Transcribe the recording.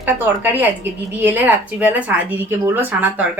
একটা তরকারি আজকে দিদি এলে রাত্রিবেলা দিদিকে বলবো ছানার তরকারি।